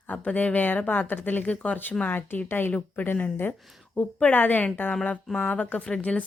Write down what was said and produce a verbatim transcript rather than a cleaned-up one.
അപ്പോൾ ദേ വേറെ പാത്രത്തിലേക്ക് കുറച്ച് മാറ്റിയിട്ട് അതിൽ ഉപ്പിടുന്നുണ്ട്. ഉപ്പിടാതെയാണ് കേട്ടോ നമ്മളെ മാവൊക്കെ ഫ്രിഡ്ജിൽ.